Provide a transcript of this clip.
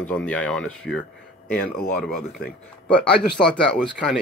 On the ionosphere and a lot of other things. But I just thought that was kind of